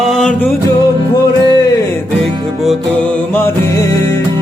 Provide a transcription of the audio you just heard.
দু চোখ ভরে দেখবো তোমারে।